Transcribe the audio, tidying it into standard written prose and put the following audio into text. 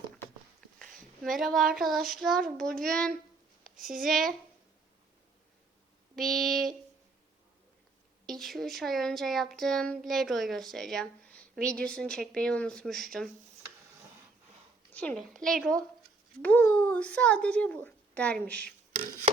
Merhaba arkadaşlar. Bugün size bir 2-3 ay önce yaptığım Lego'yu göstereceğim. Videosunu çekmeyi unutmuştum. Şimdi Lego bu, sadece bu dermiş.